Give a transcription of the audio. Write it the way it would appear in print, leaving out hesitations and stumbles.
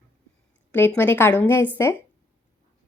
प्लेटमध्ये काढून घ्यायचं आहे.